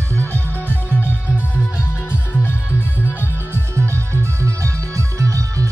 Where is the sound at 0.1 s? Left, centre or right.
Centre.